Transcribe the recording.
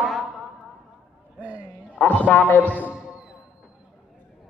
Asman FC.